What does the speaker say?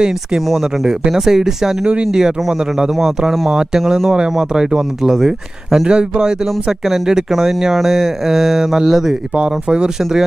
Paint scheme വന്നിട്ടുണ്ട്. പിന്നെ side സ്റ്റാൻഡിന് ഒരു ഇൻഡിക്കേറ്ററും വന്നിട്ടുണ്ട്. അത് മാത്രമാണ് മാറ്റങ്ങൾ എന്ന് പറയാൻ മാത്രമായിട്ട് വന്നിട്ടുള്ളത്. എന്റെ ഒരു അഭിപ്രായത്തിലും സെക്കൻഡ് ഹാൻഡ് എടുക്കണത് തന്നെയാണ് നല്ലത്. ഇപ്പോൾ R15 version 3.